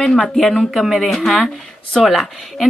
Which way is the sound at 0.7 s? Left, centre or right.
Centre.